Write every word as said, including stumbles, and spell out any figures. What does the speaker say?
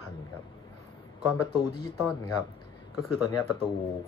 พันครับ กลอนประตูดิจิตอลครับ ก็คือตอนนี้ประตู